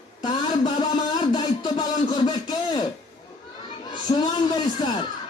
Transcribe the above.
তার বাবা মার দায়িত্ব পালন করবে কে? সুমন ব্যারিস্টার।